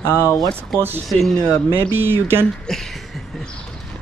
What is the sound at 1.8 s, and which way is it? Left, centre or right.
Speech, right.